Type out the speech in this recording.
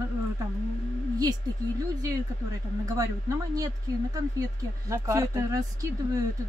Там есть такие люди, которые там наговаривают на монетки, на конфетки, на карты. Все это раскидывают.